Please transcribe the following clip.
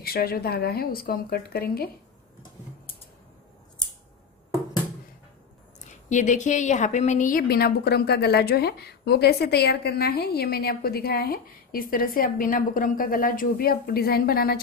Extra जो धागा है उसको हम कट करेंगे। ये देखिए, यहाँ पे मैंने ये बिना बुकरम का गला जो है वो कैसे तैयार करना है ये मैंने आपको दिखाया है। इस तरह से आप बिना बुकरम का गला जो भी आप डिजाइन बनाना।